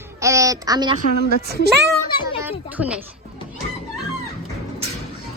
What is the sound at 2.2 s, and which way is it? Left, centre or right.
Speech, centre.